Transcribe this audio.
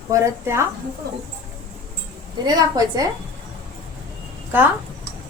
परत त्या ते नाही दाखवायचंय का?